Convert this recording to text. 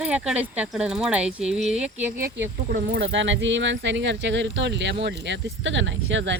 ह्याकडेच त्याकडं मोडायची, एक एक एक एक तुकडं मोडत आणायची. ही माणसाने घरच्या घरी तोडल्या मोडल्या, दिसतं का नाही शेजारी?